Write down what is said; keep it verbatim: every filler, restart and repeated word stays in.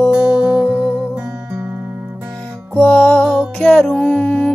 Qualquer um.